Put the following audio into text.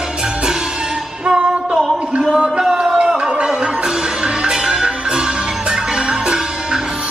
我当晓得。